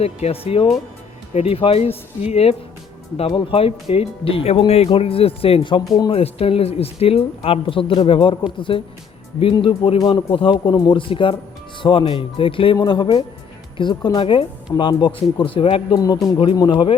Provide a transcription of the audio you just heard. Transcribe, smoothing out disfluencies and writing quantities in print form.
Casio Edifice EF558D। এবং এই ঘড়ির যে চেন সম্পূর্ণ স্টেনলেস স্টিল, 8 বছর ধরে ব্যবহার করতেছে, বিন্দু পরিমাণ কোথাও কোনো মরিচিকার ছোঁয়া নেই। দেখলেই মনে হবে কিছুক্ষণ আগে আমরা আনবক্সিং করছি, একদম নতুন ঘড়ি মনে হবে।